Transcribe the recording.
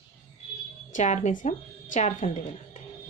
4 में से हम 4 फंदे बनाते हैं।